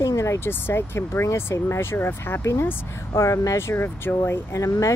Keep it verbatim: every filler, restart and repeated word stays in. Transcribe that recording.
That I just said can bring us a measure of happiness or a measure of joy and a measure.